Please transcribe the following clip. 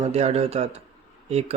मध्ये आढळतात. एक.